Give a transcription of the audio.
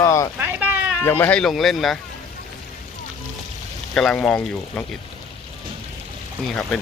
Bye bye. ยังไม่ให้ลงเล่นนะ กำลังมองอยู่น้องอิด นี่ครับเป็น